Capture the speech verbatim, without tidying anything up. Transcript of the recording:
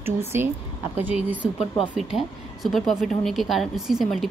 To से आपका जो ये सुपर प्रॉफिट है, सुपर प्रॉफिट होने के कारण उसी से मल्टीप्लाई।